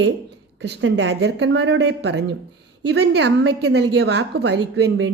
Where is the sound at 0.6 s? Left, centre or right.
Right.